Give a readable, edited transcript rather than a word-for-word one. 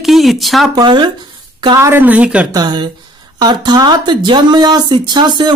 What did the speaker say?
की इच्छा पर कार्य नहीं करता है, अर्थात जन्म या शिक्षा से।